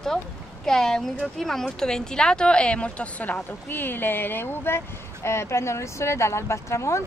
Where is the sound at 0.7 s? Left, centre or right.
Centre.